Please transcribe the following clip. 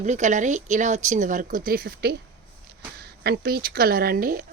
Blue colour ఇలా వచ్చింది work, 350. And peach colour అండి.